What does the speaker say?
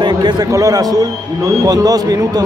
Que es de color azul, con 2 minutos.